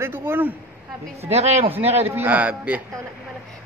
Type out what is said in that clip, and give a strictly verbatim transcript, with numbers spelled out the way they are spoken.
Dia turun tu. Habis. Sendiri tu, sendiri dia pergi. Habis. Tak tahu nak pergi mana.